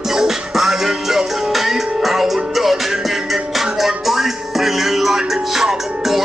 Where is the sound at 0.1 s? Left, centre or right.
Centre.